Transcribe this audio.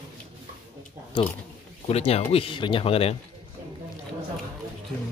Tuh, kulitnya, wih, renyah banget ya.